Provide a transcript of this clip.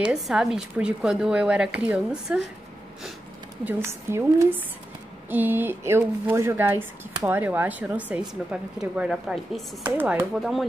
Sabe? Tipo, de quando eu era criança, de uns filmes. E eu vou jogar isso aqui fora, eu acho. Eu não sei se meu pai vai querer guardar pra isso, sei lá. Eu vou dar uma